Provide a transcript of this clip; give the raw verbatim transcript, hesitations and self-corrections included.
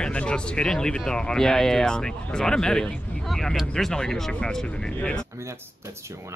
And then just hit it and leave it the automatic. Yeah, yeah, yeah. Thing. Because automatic, you, you, I mean, there's no way you're gonna shoot faster than it. It's I mean, that's that's true. When